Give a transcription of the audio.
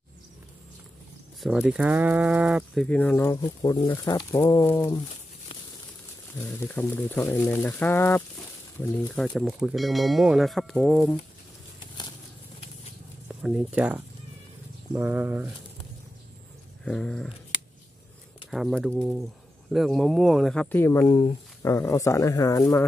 สวัสดีครับพี่ๆน้องๆทุกคนนะครับผม ที่เข้ามาดูช่องไอแมนนะครับ วันนี้ก็จะมาคุยกันเรื่องมะม่วงนะครับผม วันนี้จะ มา พามาดู เรื่องมะม่วงนะครับ ที่มันเอาสารอาหารมา